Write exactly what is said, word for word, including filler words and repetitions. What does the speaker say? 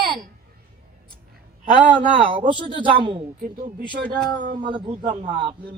হ্যাঁ, না অবশ্যই তো যামু, কিন্তু বিষয়টা মানে বুঝলাম না আপনি।